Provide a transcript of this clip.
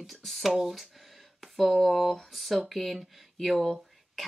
Salt for soaking your